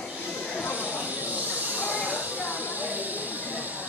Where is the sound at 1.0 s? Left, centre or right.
Right.